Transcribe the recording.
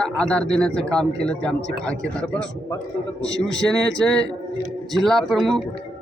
आधार देण्याचं काम केलं ते आमचे फाळके तात्या असो, शिवसेनेचे जिल्हा प्रमुख.